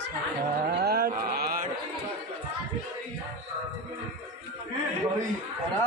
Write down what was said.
8।